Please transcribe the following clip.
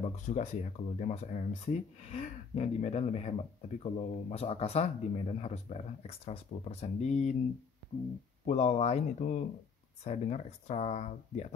Bagus juga sih ya kalau dia masuk MMC yang di Medan lebih hemat. Tapi kalau masuk Akasa di Medan harus bayar ekstra 10%. Di pulau lain itu saya dengar ekstra di atas.